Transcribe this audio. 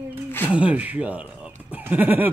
Shut up.